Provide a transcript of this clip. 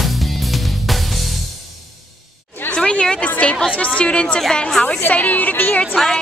So we're here at the Staples for Students event. How excited are you to be here tonight?